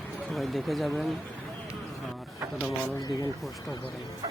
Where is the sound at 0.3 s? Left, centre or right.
Centre.